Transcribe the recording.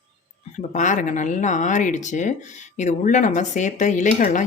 இப்போ பாருங்கள், நல்லா ஆறிடுச்சு. இது உள்ளே நம்ம சேர்த்த இலைகள்லாம்.